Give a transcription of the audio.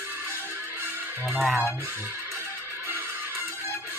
No matter how easy.